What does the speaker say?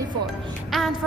And for